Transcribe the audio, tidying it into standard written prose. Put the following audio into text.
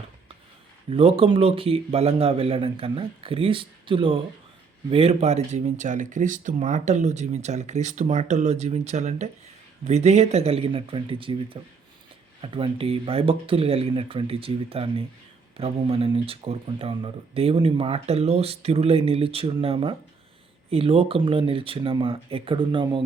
లోకంలోకి బలంగా వెళ్ళడం కన్నా క్రీస్తులో వేరుపారి జీవించాలి, క్రీస్తు మాటల్లో జీవించాలి. క్రీస్తు మాటల్లో జీవించాలంటే విధేయత కలిగినటువంటి జీవితం, అటువంటి భయభక్తులు కలిగినటువంటి జీవితాన్ని ప్రభు మన నుంచి కోరుకుంటా ఉన్నారు. దేవుని మాటల్లో స్థిరులై నిలిచి ఉన్నామా? ఈ లోకంలో నిలిచిన్నామా? ఎక్కడున్నామో?